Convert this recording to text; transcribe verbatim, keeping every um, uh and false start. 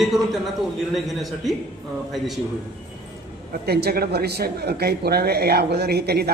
जेणेकरून त्यांना तो निर्णय घेण्यासाठी अ, फायदेशीर होईल. त्यांच्याकडे बरेचसे काही पुरावे या अगोदरही त्यांनी.